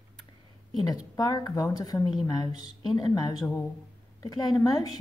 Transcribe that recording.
In het park woont de familie Muis in een muizenhol. De kleine muisjes.